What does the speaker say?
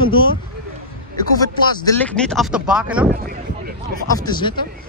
Door. Ik hoef het plaatsdelict niet af te bakenen. Of af te zetten.